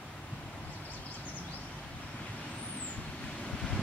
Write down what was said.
(no speech)